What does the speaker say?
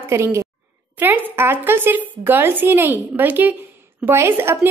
करेंगे। फ्रेंड्स, आजकल सिर्फ गर्ल्स ही नहीं बल्कि बॉयज अपने।